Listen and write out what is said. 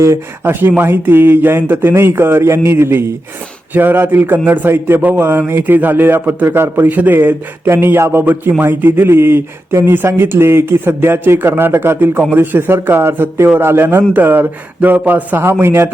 अशी माहिती जयंत तेनईकर यांनी दिली. शहरातील कन्नड साहित्य भवन येथे झालेल्या पत्रकार परिषदेत त्यांनी याबाबतची माहिती दिली. त्यांनी सांगितले की सध्याचे कर्नाटकातील काँग्रेसचे सरकार सत्तेवर आल्यानंतर जवळपास 6 महिन्यात.